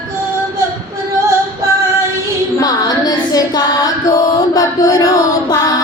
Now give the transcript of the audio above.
को बपरो पाई। मानस का को बपरो।